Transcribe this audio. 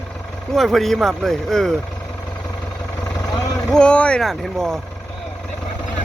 โอ้ย พอดีมับเลย เออ โว้ย นั่นเห็นบ่